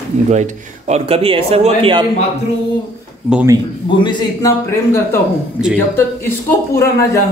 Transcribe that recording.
Right. और कभी ऐसा हुआ कि आप मातृ भूमि से इतना प्रेम करता हूँ कि जब तक इसको पूरा ना जान।